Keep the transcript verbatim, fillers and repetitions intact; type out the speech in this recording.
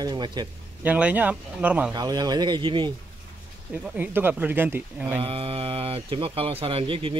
Yang macet. Yang lainnya normal. Kalau yang lainnya kayak gini. Itu, itu nggak perlu diganti yang lainnya. Uh, cuma kalau saran dia gini.